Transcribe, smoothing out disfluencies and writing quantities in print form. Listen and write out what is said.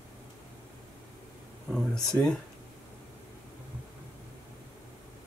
Oh, let's see.